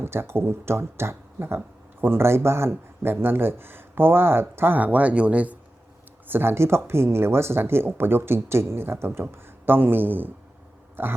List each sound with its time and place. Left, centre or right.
0.0 s speech: right
6.2 s speech: right